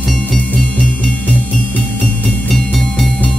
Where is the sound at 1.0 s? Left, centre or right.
Left.